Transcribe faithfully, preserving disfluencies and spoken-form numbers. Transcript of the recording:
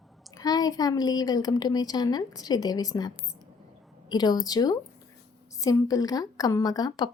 Hi family, welcome to my channel Sridevi Snaps. ఈరోజు సింపుల్గా కమ్మగా పప్పు.